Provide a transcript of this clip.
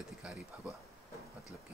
अधिकारी भव, मतलब कि।